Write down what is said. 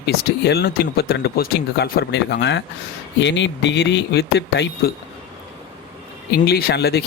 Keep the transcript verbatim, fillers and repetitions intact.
Typist எழுநூற்றி முப்பத்தி ரெண்டு போஸ்டிங்க்கு கால்ஃபர் பண்ணியிருக்காங்க. Any degree with type English அல்லது.